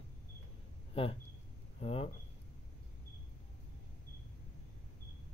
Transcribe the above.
Ha. Đó.